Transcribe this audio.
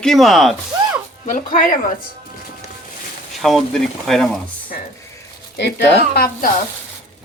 কি মাছ? বলো খয়রা মাছ। সামুদ্রিক খয়রা মাছ। হ্যাঁ, এটা পাবদা।